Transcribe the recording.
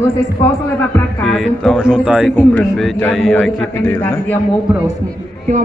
Vocês possam levar para casa que estão junto aí com o prefeito aí, a equipe dele, né? De amor próximo. Tem uma